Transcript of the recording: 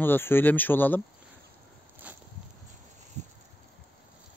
Da söylemiş olalım.